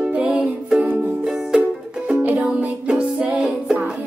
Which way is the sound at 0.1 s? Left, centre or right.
Centre.